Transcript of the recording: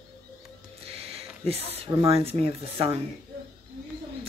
This reminds me of the sun.